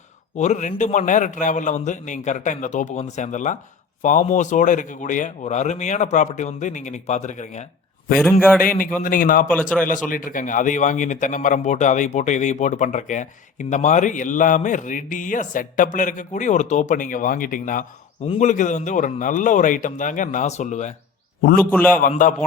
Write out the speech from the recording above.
ஒரு 2 மணி நேரம் ட்ராவலில் வந்து நீங்கள் கரெக்டாக இந்த தோப்புக்கு வந்து சேர்ந்துடலாம். ஃபார்ம் ஹவுஸோடு இருக்கக்கூடிய ஒரு அருமையான ப்ராப்பர்ட்டி வந்து நீங்கள் இன்றைக்கி பார்த்துருக்குறீங்க. பெருங்காடே இன்னைக்கு வந்து நீங்கள் 40 லட்ச ரூபா எல்லாம் சொல்லிட்டு இருக்காங்க. அதை வாங்கி நீ தென்னை மரம் போட்டு அதை போட்டு இதை போட்டு பண்ணுறக்கு இந்த மாதிரி எல்லாமே ரெடியாக செட்டப்பில் இருக்கக்கூடிய ஒரு தோப்பை நீங்கள் வாங்கிட்டீங்கன்னா உங்களுக்கு இது வந்து ஒரு நல்ல ஒரு ஐட்டம் தாங்க நான் சொல்லுவேன். உள்ளுக்குள்ளே வந்தால்.